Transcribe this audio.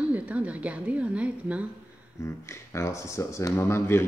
Le temps de regarder honnêtement. Alors, c'est ça, c'est un moment de vérité.